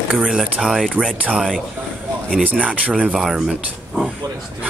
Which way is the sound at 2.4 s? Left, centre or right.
Centre.